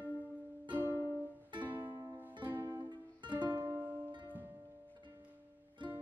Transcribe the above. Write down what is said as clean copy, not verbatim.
(no speech)